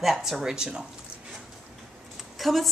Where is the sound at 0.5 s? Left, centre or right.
Centre.